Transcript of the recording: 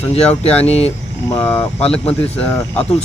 संजय आवटे आणि पालकमंत्री अतुल.